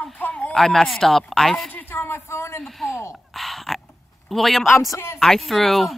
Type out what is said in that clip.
I messed up. Why did you throw my phone in the pool? William, I threw.